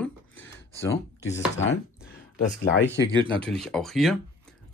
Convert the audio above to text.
So, dieses Teil. Das gleiche gilt natürlich auch hier.